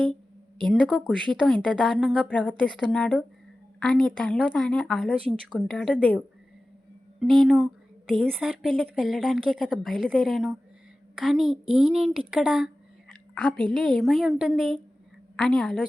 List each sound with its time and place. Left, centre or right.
0.7 s a woman's voice: centre
7.2 s a woman's voice: centre